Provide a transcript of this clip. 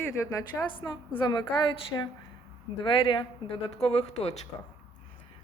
Одночасно замикаючи двері в додаткових точках.